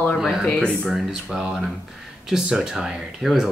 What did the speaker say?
Over my face. I'm pretty burned as well, and I'm just so tired. It was a